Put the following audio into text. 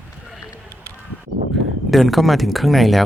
เดินเข้ามาถึงข้างในแล้ว